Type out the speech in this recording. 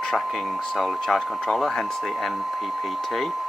Tracking solar charge controller, hence the MPPT.